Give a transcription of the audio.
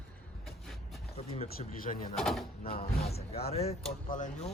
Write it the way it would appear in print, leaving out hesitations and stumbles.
Robimy przybliżenie na zegary po odpaleniu.